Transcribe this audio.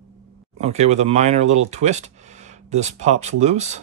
Okay, with a minor little twist, this pops loose.